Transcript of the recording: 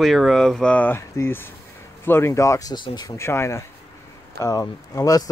Clear of these floating dock systems from China. Unless